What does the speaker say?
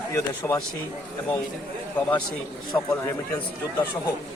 প্রিয় দেশবাসী এবং প্রবাসী সকল রেমিটেন্স যোদ্ধা সহ।